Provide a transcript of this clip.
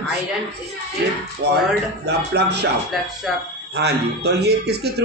Iron strip called the plug shaft. Plug shaft. हाँ जी, तो ये किसके थ्रू?